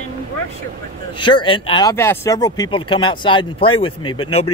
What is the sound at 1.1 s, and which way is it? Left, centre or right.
Speech, centre.